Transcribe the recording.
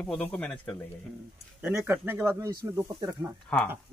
पौधों को मैनेज कर लेगा ये। यानी कटने के बाद में इसमें दो पत्ते रखना है। हाँ।